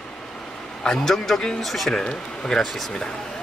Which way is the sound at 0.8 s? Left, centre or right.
Left.